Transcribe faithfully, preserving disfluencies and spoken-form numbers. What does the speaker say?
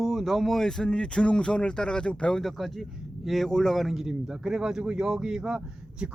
너머에서는 이제 주능선을 따라 가지고 백운대까지 예, 올라가는 길입니다. 그래가지고 여기가 지금.